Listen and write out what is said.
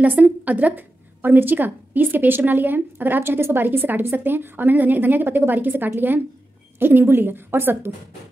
लहसुन, अदरक और मिर्ची का पीस के पेस्ट बना लिया है। अगर आप चाहें तो इसको बारीकी से काट भी सकते हैं। और मैंने धनिया के पत्ते को बारीकी से काट लिया है। एक नींबू लिया और सत्तू।